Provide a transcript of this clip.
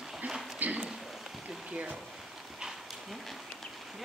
Good girl. Yeah.